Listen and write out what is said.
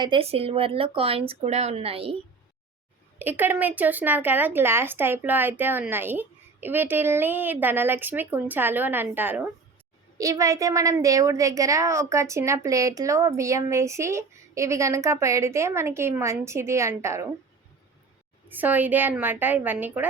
అయితే సిల్వర్లో కాయిన్స్ కూడా ఉన్నాయి. ఇక్కడ మీరు చూస్తున్నారు కదా, గ్లాస్ టైప్లో అయితే ఉన్నాయి. వీటిల్ని ధనలక్ష్మి కుంచాలు అని అంటారు. ఇవైతే మనం దేవుడి దగ్గర ఒక చిన్న ప్లేట్లో బియ్యం వేసి ఇవి కనుక పెడితే మనకి మంచిది అంటారు. సో ఇదే అన్నమాట ఇవన్నీ కూడా.